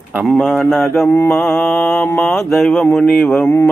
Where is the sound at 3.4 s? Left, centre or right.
Left.